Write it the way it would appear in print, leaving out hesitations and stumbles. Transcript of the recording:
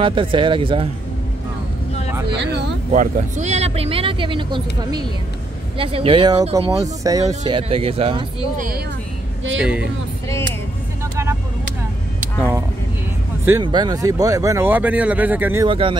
La tercera quizás. No, la suya no. Cuarta. Suya la primera que vino con su familia. La segunda. Yo llevo como 6 o 7 quizás. Ah, sí, usted lleva. Yo llevo como 3. No gana por una. No. Sí, bueno, sí. Bueno, vos has venido las veces que he venido igual que.